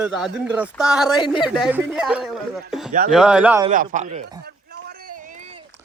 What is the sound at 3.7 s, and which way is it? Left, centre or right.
Speech, right.